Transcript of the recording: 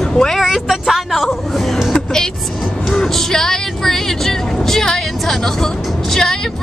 Where is the tunnel? It's giant bridge, giant tunnel, giant.